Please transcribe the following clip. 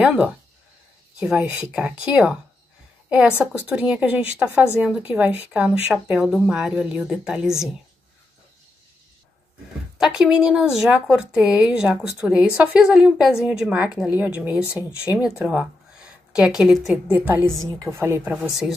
Vendo, ó? Que vai ficar aqui, ó. É essa costurinha que a gente tá fazendo que vai ficar no chapéu do Mário ali, o detalhezinho. Tá aqui, meninas, já cortei, já costurei, só fiz ali um pezinho de máquina ali, ó, de meio centímetro, ó, que é aquele detalhezinho que eu falei pra vocês.